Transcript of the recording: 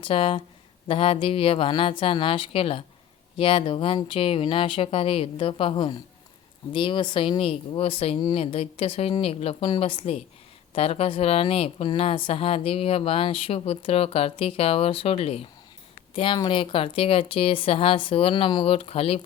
10 दिव्य बाणांचा नाश केला. या दोघांचे विनाशकारी युद्ध पाहून देवसैनिक व दैत्यसैनिक लपून बसले. तारकासुराने पुन्हा सहा दिव्य बाण शिवपुत्र कार्तिकेयावर सोडले. त्यामुळे कार्तिकेयाचे सहा सुवर्णमुकुट खाली.